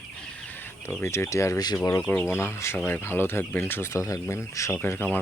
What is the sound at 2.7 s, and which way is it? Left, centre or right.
Speech, left.